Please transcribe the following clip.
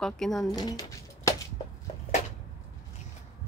같긴 한데.